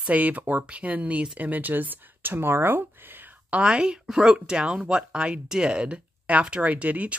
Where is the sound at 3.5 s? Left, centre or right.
Centre.